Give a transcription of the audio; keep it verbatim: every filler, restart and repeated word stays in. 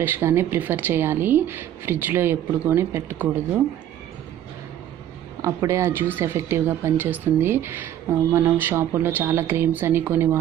ఫ్రెష్గానే prefer చేయాలి. ఫ్రిడ్జ్లో ఎప్పుడు కొని పెట్టకూడదు. అప్పుడే ఆ జ్యూస్ ఎఫెక్టివ్గా పనిచేస్తుంది. మనం షాపుల్లో చాలా క్రీమ్స్ అని కొని.